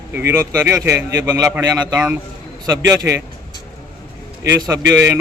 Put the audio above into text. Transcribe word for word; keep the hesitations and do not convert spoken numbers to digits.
વિરોધ કર્યો છે. જે બંગલા ફળિયાના ત્રણ સભ્યો છે, એ સભ્યો એનું.